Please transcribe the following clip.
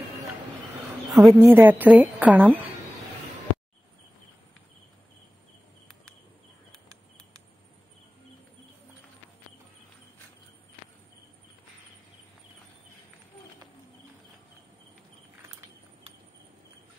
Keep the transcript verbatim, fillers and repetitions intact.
അപ്പം ഇനി രാത്രി കാണാം.